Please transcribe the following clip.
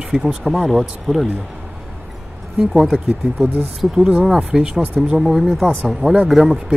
Ficam os camarotes por ali, ó. Enquanto aqui tem todas as estruturas, lá na frente nós temos uma movimentação. Olha a grama que